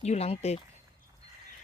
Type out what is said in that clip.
อยู่หลังตึก